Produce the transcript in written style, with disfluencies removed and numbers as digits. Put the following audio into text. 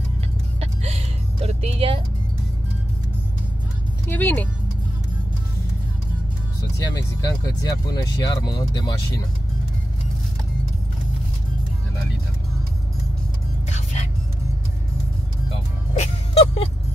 Tortilla. E bine. Soția mexicancă îți ia până și armă de mașină. De la Lidl. Kaufland. Kaufland.